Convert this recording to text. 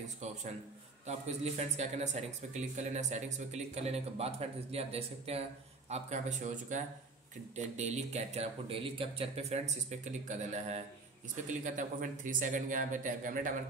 का ऑप्शन। तो आपको इसलिए फ्रेंड्स क्या करना है, सेटिंग्स पे क्लिक कर लेना है। सेटिंग्स पे क्लिक कर लेने के बाद फ्रेंड्स इसलिए आप देख सकते हैं आपके यहाँ पे शो हो चुका है डेली कैप्चर। आपको डेली कैप्चर पे फ्रेंड्स इस पर क्लिक कर देना है। इस पर क्लिक करते हैं आपको फ्रेंड 3 सेकंड के यहाँ पे कैमरा टाइमर।